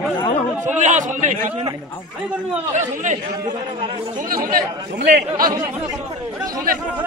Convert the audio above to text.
सुमले, हाँ सुमले। सुमले। सुमले। सुमले।